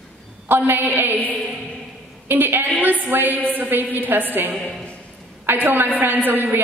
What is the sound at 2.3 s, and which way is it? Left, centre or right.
A man's voice, right.